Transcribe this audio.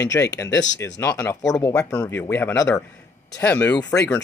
Jake, and this is not an affordable weapon review. We have another Temu fragrance.